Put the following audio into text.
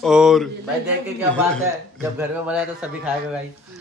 और भाई देख के क्या बात है, जब घर में बनाया तो सभी खाएगा भाई।